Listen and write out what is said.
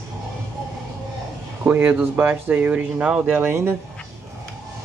Correia dos baixos aí, original dela ainda.